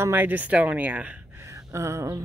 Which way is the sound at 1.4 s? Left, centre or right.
Right.